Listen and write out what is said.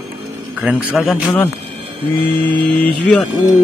Keren sekali kan teman-teman. Wih, lihat.